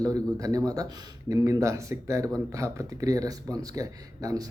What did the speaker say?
ಎಲ್ಲರಿಗೂ ಧನ್ಯವಾದ. ನಿಮ್ಮಿಂದ ಸಿಗ್ತಾ ಇರುವಂತಹ ಪ್ರತಿಕ್ರಿಯೆ, ರೆಸ್ಪಾನ್ಸ್ಗೆ ನಾನು.